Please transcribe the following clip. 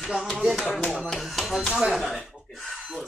電波のままに。